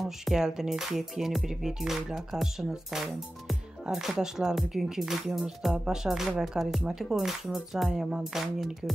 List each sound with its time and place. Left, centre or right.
0.0 s speech: centre